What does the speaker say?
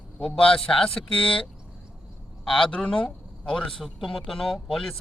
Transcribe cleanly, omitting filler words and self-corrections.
ಒಬ್ಬ ಶಾಸಕಿ ಆದ್ರೂ ಅವರ ಸುತ್ತಮುತ್ತನೂ ಪೊಲೀಸ್.